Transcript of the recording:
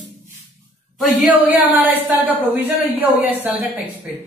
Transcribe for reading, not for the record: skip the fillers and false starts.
तो ये हो गया हमारा इस साल का प्रोविजन और ये हो गया इस साल का टैक्स पेड।